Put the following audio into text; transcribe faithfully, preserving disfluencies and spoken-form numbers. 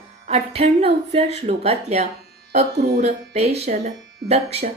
अठ्ठ्याण्णव्या श्लोकातल्या Akrur, special, Daksha.